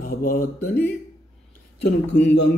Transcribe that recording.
가봤더니 저는 금강.